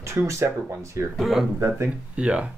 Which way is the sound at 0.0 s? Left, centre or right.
Right.